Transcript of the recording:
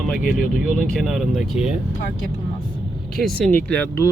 Geliyordu yolun kenarındaki? Park yapılmaz. Kesinlikle.